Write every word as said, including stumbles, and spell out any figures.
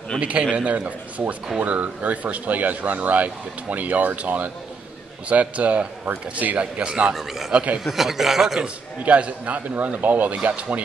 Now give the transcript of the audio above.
When you came in there in the fourth quarter, very first play, you guys run right, get twenty yards on it. Was that, uh, or see, I guess not. I don't remember that. Okay, Perkins, you guys had not been running the ball well, then got twenty.